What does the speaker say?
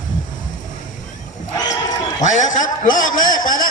ไปแล้วครับ รอบแรกไปแล้ว